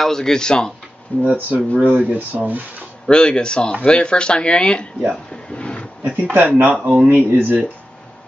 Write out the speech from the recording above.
That was a good song. That's a really good song. Really good song. Was that your first time hearing it? Yeah. I think that not only is it